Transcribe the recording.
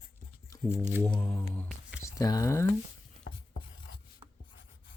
Wow. Is that?